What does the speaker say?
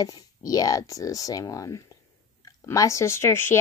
Yeah, it's the same one. My sister, she